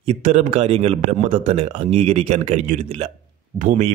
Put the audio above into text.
ഇത്തരം കാര്യങ്ങൾ ബ്രഹ്മദത്തന് അംഗീകരിക്കാൻ കഴിഞ്ഞിരുന്നില്ല. ഭൂമിയിൽ.